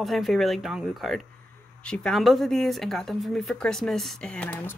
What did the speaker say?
All-time favorite like Dongwoo card. She found both of these and got them for me for Christmas, and I almost